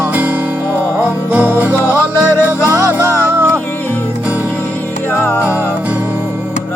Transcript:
অঙ্গ জলের জ্বালা। দিয়া।